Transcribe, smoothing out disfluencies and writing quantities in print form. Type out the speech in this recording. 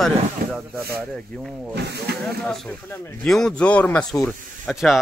ज़्यादा तो आ रहा है गेहूँ और मैसूर। गेहूँ, जौ और मैसूर। अच्छा।